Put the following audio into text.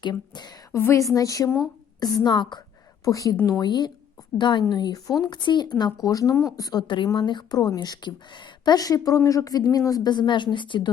Визначимо знак похідної даної функції на кожному з отриманих проміжків. Перший проміжок від мінус безмежності до